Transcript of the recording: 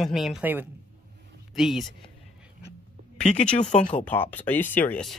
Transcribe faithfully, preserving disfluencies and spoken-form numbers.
With me and play with these Pikachu Funko Pops. Are you serious?